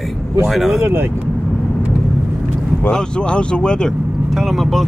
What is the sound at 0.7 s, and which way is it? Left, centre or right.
Speech, right.